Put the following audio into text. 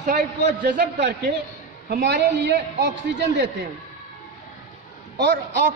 Oxide को जज़ब करके हमारे लिए ऑक्सीजन देते हैं और।